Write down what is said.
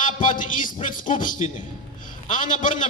Napad ispred Skupštine. Ana Brnabić.